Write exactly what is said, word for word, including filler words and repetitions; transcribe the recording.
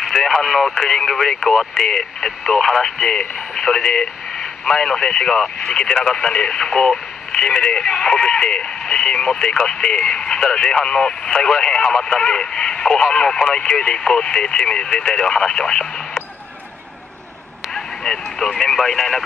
前半のクーリングブレイク終わって、えっと、話して、それで前の選手が行けてなかったんで、そこをチームで鼓舞して自信持っていかせて、そしたら前半の最後らへんハマったんで、後半もこの勢いでいこうってチーム全体では話してました。えっと、メンバーいない中。